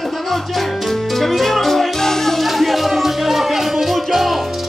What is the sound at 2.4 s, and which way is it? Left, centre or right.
Music, centre.